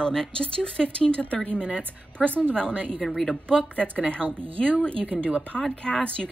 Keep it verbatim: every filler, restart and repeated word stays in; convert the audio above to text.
Just do fifteen to thirty minutes personal development. You can read a book that's gonna help you. You can do a podcast. You